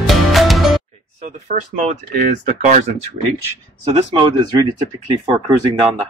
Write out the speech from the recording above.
So the first mode is the cars in 2H. So this mode is really typically for cruising down the